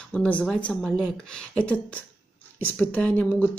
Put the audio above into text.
Он называется Амалек. Этот испытания могут.